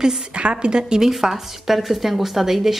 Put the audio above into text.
Rápida e bem fácil. Espero que vocês tenham gostado aí. Deixe